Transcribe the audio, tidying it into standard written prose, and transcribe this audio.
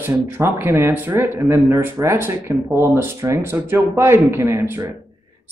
Trump can answer it, and then Nurse Ratched can pull on the string so Joe Biden can answer it.